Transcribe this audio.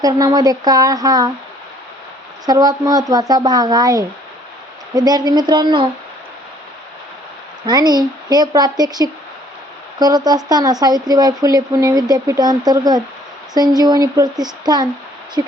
व्याकरणामध्ये काळ हा सर्वात महत्त्वाचा भाग आहे विद्यार्थी मित्रांनो. आणि हे प्रात्यक्षिक करत असताना सावित्रीबाई फुले पुणे विद्यापीठ अंतर्गत संजीवनी प्रतिष्ठान.